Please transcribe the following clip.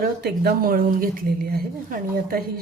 परत एकदा मळून घेतलेली आहे आणि आता ही.